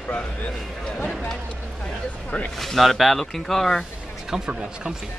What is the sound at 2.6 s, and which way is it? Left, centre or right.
Speech, centre.